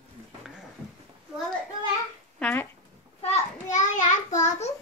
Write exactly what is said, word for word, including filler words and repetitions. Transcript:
Mor, ved du hvad? Nej. Før jeg er boble.